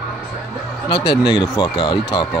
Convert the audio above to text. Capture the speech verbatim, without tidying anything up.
Knock that nigga the fuck out. He talk all.